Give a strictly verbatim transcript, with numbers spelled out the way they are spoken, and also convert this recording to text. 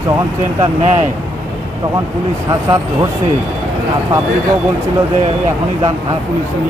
যখন চেনটা নেয় তখন পুলিশ সাথ সাথ ধরছে, আর পাবলিকও বলছিল যে এখনই যান, থানা পুলিশ নিয়ে।